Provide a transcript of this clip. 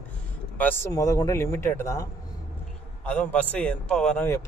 Bus முத கொண்டு limited தான். அதுவும் பஸ்ஸு எப்போ வரும் எப்போ.